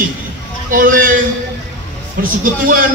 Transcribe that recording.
Oleh Persekutuan.